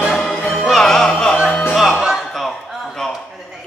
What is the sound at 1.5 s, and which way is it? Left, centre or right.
Music, left.